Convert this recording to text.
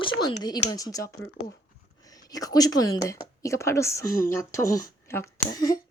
싶었는데 이건 진짜 별로. 이거 갖고 싶었는데 이거 팔렸어. 약통. 약도.